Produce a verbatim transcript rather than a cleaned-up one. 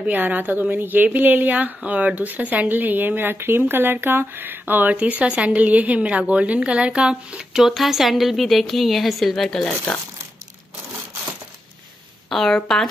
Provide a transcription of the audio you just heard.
भी आ रहा था तो मैंने ये भी ले लिया। और दूसरा सैंडल है ये मेरा क्रीम कलर का, और तीसरा सैंडल ये है मेरा गोल्डन कलर का, चौथा सैंडल भी देखें ये है सिल्वर कलर का, और पांच।